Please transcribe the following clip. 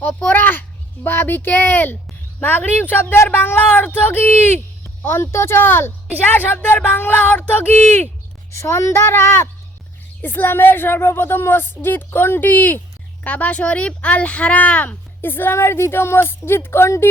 Oprah বা বিকেল। মাগরিব শব্দের বাংলা অর্থ কি? অন্তচল। ঈশা শব্দের বাংলা অর্থ কি? সন্ধ্যা রাত। ইসলামের সর্বপ্রথম মসজিদ কোনটি? কাবা শরীফ আল হারাম। ইসলামের দ্বিতীয় মসজিদ কোনটি?